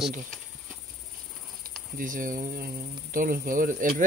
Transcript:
Puntos. Dice todos los jugadores. El